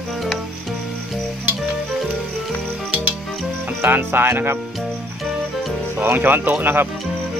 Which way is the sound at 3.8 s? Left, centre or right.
Right.